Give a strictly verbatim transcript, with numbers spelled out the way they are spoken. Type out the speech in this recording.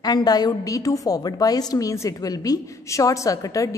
And diode D two forward biased means it will be short circuited.